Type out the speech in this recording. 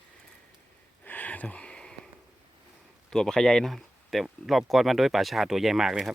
ตัวปลาขยายเนาะแต่รอบก่อนมาด้วยป่าชาตัวใหญ่มากเลยครับ